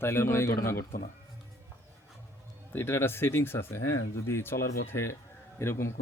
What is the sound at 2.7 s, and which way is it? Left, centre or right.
Speech, left.